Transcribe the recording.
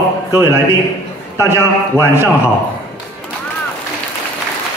各位来宾，大家晚上好。